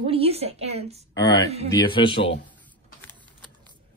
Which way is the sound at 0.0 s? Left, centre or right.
Centre.